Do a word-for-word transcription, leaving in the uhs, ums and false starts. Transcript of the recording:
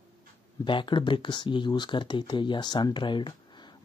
Baked bricks ये use करते थे या सन ड्राइड।